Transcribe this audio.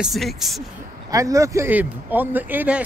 Essex. And look at him in